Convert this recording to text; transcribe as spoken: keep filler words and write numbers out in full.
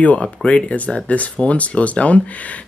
Upgrade is that this phone slows down.